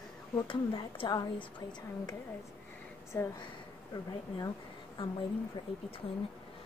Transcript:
Welcome back to Ari's Playtime, guys. So, right now, I'm waiting for AP Twin.